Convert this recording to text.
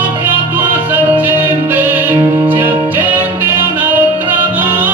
Tua s'accende, si accende un'altra.